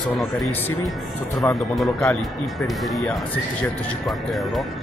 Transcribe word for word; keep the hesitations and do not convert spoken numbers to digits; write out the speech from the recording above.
Sono carissimi, sto trovando monolocali in periferia a settecentocinquanta euro.